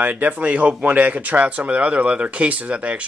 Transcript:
I definitely hope one day I could try out some of their other leather cases that they actually